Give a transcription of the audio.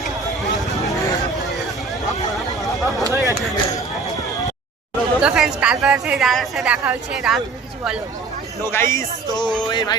তো ফ্রেন্ডস, কালতলা থেকে দাদার সাথে দেখা হয়েছে। দাদা, তুমি কিছু বলো। তো গাইস, তো এই ভাই।